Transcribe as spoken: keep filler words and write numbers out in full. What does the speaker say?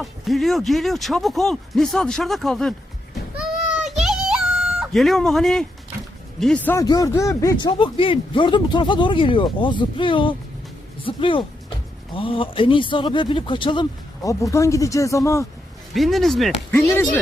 Geliyor geliyor, çabuk ol. Nisa, dışarıda kaldın. Baba, geliyor. Geliyor mu hani? Nisa, gördüm. Bin çabuk bin. Gördüm, bu tarafa doğru geliyor. Aa, zıplıyor. Zıplıyor. Aa, en iyisi arabaya binip kaçalım. Aa, buradan gideceğiz ama. Bindiniz mi? Bindiniz mi?